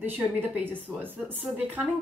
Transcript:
They showed me the Page of Swords. So they're coming.